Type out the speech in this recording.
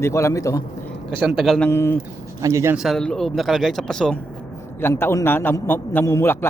Hindi ko alam ito. Kasi ang tagal ng andiyan dyan sa loob nakalagay sa paso. Ilang taon na namumulaklak.